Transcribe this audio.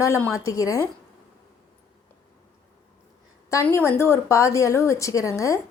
மாற்றிக்கிறேன். தண்ணி வந்து ஒரு பாதி அளவு வச்சுக்கிறேங்க.